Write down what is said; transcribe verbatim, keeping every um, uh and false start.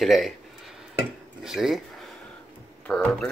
Today. You see? Perfect.